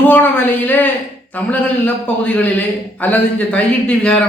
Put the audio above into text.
திருகோணமலையிலே தமிழர்கள் நிலப்பகுதிகளிலே அல்லது இந்த தையிட்டி விகாரம்.